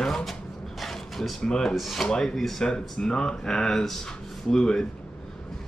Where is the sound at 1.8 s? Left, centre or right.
Centre.